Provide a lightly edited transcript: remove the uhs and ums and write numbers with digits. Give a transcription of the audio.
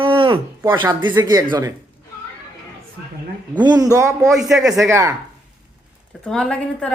প্রসাদ দিছে কি একজনে, গুন্দ পয়সা গেছে গা। তোমার লাগে তো।